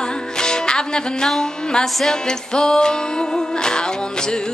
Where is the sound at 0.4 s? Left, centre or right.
Centre.